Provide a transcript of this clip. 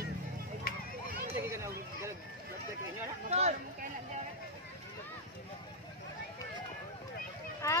Lagi ka na inyo na. Ah.